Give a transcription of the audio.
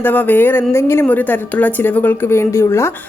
അഥവാ വേറെന്തെങ്കിലും ഒരു തരത്തിലുള്ള ചിലവുകൾക്ക് വേണ്ടിയുള്ള